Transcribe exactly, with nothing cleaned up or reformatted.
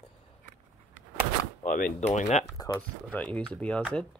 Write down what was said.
I've been doing that because I don't use the B R Z.